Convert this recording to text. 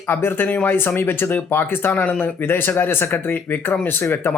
അഭ്യർത്ഥനയുമായി സമീപിച്ചത് പാകിസ്ഥാനാണെന്ന് വിദേശകാര്യ സെക്രട്ടറി വിക്രം മിശ്രി വ്യക്തമാക്കി.